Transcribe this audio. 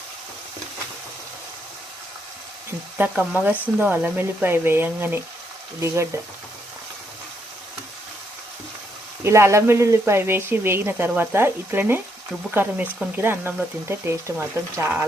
ఎంత కమ్మగా వస్తుందో అల్లం వెల్లిపాయ వేయంగానే ఉల్లిగడ్డ. ఇలా అల్లం వెల్లుల్లిపాయ వేసి వేగిన తర్వాత ఇట్లనే ఉప్పు కారం వేసుకొని కూడా అన్నంలో తింటే టేస్ట్ మాత్రం చాలా.